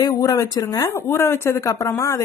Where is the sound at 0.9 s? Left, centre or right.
Left.